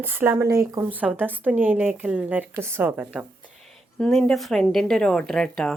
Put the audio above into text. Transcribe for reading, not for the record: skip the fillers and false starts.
അസ്സലാമു അലൈക്കും. സൗദാസ് ദുനിയയിലേക്ക് എല്ലാവർക്കും സ്വാഗതം. ഇന്ന് എന്റെ ഫ്രണ്ടിന്റെ ഒരു ഓർഡർ കേട്ടോ.